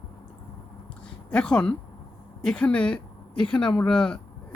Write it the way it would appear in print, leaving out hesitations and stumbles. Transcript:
এখন এখানে আমরা